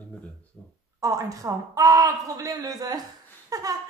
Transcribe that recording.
Müde. So. Oh, ein Traum. Oh, Problemlöser.